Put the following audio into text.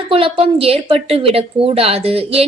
குழப்பம் ஏற்பட்டுவிடக் கூடாது.